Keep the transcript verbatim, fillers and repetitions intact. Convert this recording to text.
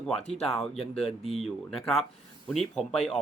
งหวะที่ดาวยังเดินดีอยู่นะครับ วันนี้ผมไปออก